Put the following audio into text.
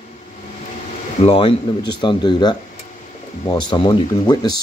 line. Let me just undo that whilst I'm on. You can witness